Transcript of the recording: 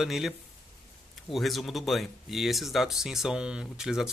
Planilha o resumo do banho. E esses dados sim são utilizados.